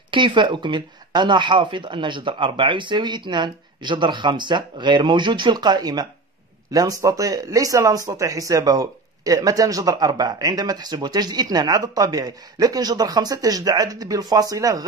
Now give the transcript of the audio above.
كيف أكمل؟ أنا حافظ أن جذر 4 يساوي 2، جذر 5 غير موجود في القائمة، لا نستطيع حسابه. مثلا جذر 4 عندما تحسبه تجد 2 عدد طبيعي، لكن جذر 5 تجد عدد بالفاصلة.